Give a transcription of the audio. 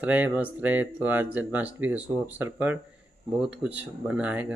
रहे मस्त रहे। तो आज जन्माष्टमी के शुभ अवसर पर बहुत कुछ बना है।